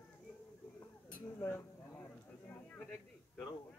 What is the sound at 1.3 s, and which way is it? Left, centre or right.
Speech, left.